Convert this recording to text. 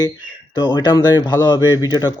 তো ওইটার মধ্যে আমি ভালোভাবে ভিডিওটা।